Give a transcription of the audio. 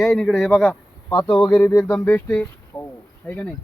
या इकडे, हे बघा, पातं वगैरे बी एकदम बेस्ट आहे. हो. आहे का नाही?